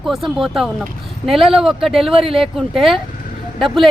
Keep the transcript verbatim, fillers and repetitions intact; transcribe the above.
కోసం పోతా ఉన్నాం. నెలలో ఒక్క డెలివరీ లేకుంటే డబ్బులు.